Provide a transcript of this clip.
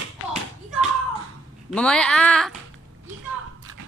Oh, dito! Mamaya ah! Dito!